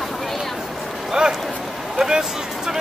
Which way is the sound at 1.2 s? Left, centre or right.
Right.